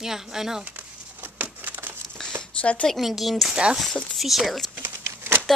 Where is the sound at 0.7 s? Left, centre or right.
Right.